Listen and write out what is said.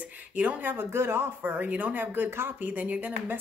You don't have a good offer, you don't have good copy, then you're going to mess